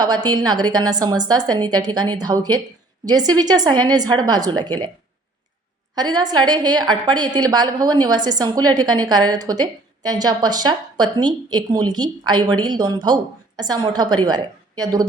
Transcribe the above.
गावातील नागरिकांना समजताच त्यांनी त्या ठिकाणी धाव घेत जेसीबीच्या साह्याने झाड बाजूला केले. हरिदास लाडे हे आटपाडी येथील बालभवन निवासी संकुल या ठिकाणी कार्यरत होते. त्यांच्या पश्चात पत्नी, एक मुलगी, आई वडील, दोन भाऊ असा मोठा परिवार आहे. या.